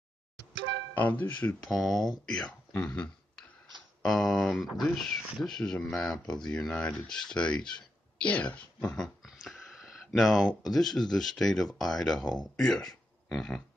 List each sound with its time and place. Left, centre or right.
0.9 s speech: left
1.7 s speech: centre
2.2 s speech: centre
4.0 s speech: centre; by 8.9 s left
9.2 s a sound: centre
10.6 s speech: centre